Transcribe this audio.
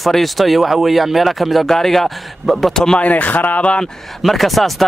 Fariisto iyo waxa weeyaan meelo ka mid a gaariga batoma inay kharaabaan. Marka saas.